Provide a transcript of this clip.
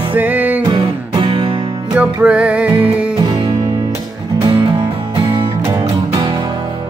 Sing your praise.